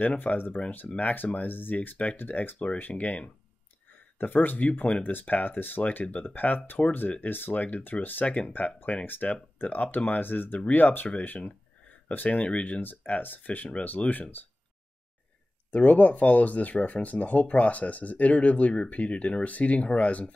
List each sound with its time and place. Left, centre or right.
0.0 s speech: left
8.3 s speech: left
12.8 s speech: left
15.7 s speech: left